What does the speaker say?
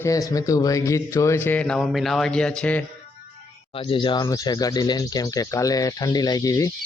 છે સ્મિતુભાઈ ગીત જોવે છે, ના મમ્મી નાવા ગયા છે. આજે જવાનું છે ગાડી લઈને, કેમ કે કાલે ઠંડી લાગી હતી.